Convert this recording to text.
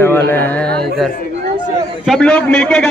वाले हैं इधर। सब लोग मिलके।